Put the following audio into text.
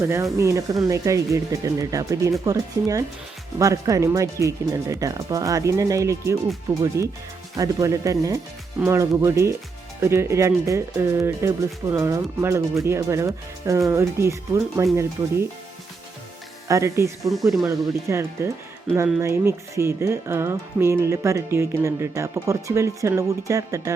അപ്പോൾ മീനൊക്കെ നന്നായി കഴുകി എടുത്തിട്ടുണ്ട് കേട്ടോ. അപ്പോൾ ഇതിൽ നിന്ന് കുറച്ച് ഞാൻ വറുക്കാനും മാറ്റി വയ്ക്കുന്നുണ്ട് കേട്ടോ. അപ്പോൾ ആദ്യം തന്നെ അതിലേക്ക് ഉപ്പ് പൊടി, അതുപോലെ തന്നെ മുളക് പൊടി ഒരു 2 ടേബിൾ സ്പൂണോളം മുളക് പൊടി, അതുപോലെ 1 ടീസ്പൂൺ മഞ്ഞൾപ്പൊടി, 1/2 ടീസ്പൂൺ കുരുമുളക് പൊടി ചേർത്ത് നന്നായി മിക്സ് ചെയ്ത് ആ മീനിൽ പുരട്ടി വയ്ക്കുന്നുണ്ട് കേട്ടോ. അപ്പോൾ കുറച്ച് വെളിച്ചെണ്ണ കൂടി ചേർത്തിട്ടാണ്.